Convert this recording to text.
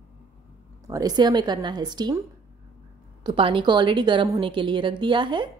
और इसे हमें करना है स्टीम। तो पानी को ऑलरेडी गर्म होने के लिए रख दिया है।